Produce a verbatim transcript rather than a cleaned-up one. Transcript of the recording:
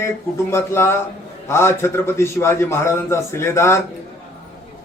कुटुंबातला हा छत्रपती शिवाजी महाराजांचा शिलेदार.